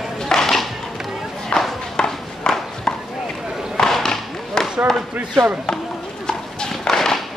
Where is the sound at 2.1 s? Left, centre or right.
Centre.